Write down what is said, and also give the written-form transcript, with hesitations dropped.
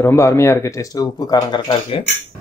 ரொம்ப அருமையாக இருக்குது டேஸ்ட்டு. உப்பு காரம் கரெக்டாக இருக்குது.